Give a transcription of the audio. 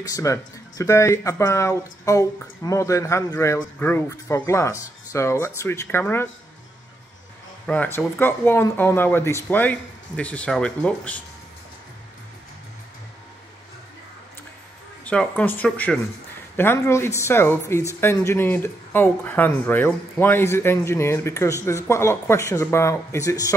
Xcimer. Today about oak modern handrail grooved for glass. So let's switch camera. Right, so we've got one on our display. This is how it looks. So construction. The handrail itself is engineered oak handrail. Why is it engineered? Because there's quite a lot of questions about is it